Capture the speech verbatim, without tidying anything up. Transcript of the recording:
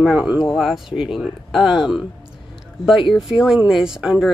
Out in the last reading. Um, but you're feeling this under